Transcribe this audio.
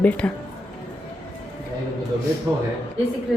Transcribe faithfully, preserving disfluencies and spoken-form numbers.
બેઠા. બધો બેઠો હે. જય શ્રી.